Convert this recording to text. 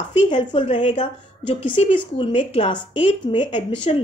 काफ़ी हेल्पफुल रहेगा जो किसी भी स्कूल में क्लास 8 में एडमिशन।